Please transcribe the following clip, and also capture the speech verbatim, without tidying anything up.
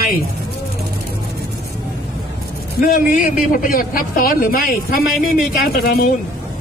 เรื่องนี้มีผลประโยชน์ทับซ้อนหรือไม่ทำไมไม่มีการเปิดประมูล